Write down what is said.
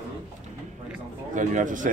Then you have the same.